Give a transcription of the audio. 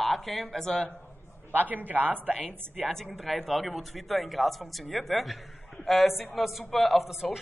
Barcamp, also Barcamp Graz, die einzigen 3 Tage, wo Twitter in Graz funktioniert. Ja. Sieht man super auf der Social.